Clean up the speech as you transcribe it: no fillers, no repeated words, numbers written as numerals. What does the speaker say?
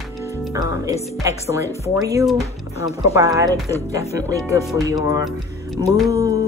It's excellent for you. Probiotics is definitely good for your mood.